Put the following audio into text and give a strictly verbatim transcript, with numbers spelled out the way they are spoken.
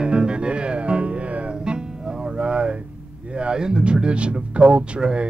Yeah, yeah. All right. Yeah, in the tradition of Coltrane.